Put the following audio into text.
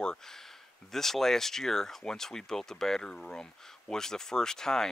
This last year, once we built the battery room, was the first time.